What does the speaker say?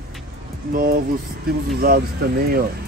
Novos, temos usados também, ó.